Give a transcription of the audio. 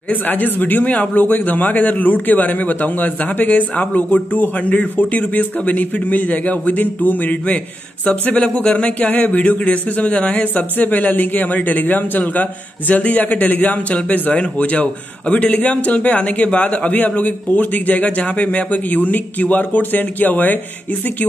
Guys आज इस video में आप लोगों को एक धमाकेदार लूट के बारे में बताऊंगा, जहां पे गाइस आप लोगों को 240 रुपीस का बेनिफिट मिल जाएगा with in 2 minute में। सबसे पहले आपको करना क्या है, वीडियो की डिस्क्रिप्शन में जाना है। सबसे पहला लिंक है हमारे टेलीग्राम चैनल का, जल्दी जाकर टेलीग्राम चैनल पे ज्वाइन हो जाओ। अभी टेलीग्राम चैनल पे आने के बाद अभी आप लोग एक पोस्ट दिख जाएगा जहां पे मैं आपको एक unique QR code send किया हुआ है। इसी